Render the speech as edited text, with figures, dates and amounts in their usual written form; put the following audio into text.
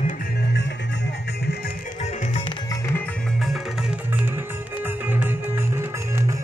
(no speech)